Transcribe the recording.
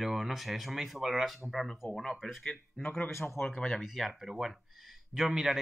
No sé, eso me hizo valorar si comprarme el juego o no. Pero es que no creo que sea un juego que vaya a viciar, pero bueno. Yo miraré.